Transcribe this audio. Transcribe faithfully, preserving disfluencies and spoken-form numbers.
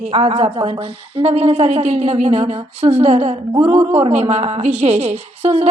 आज आपण नवीन चालीतील नवीन सुंदर गुरुपौर्णिमा विशेष सुंदर.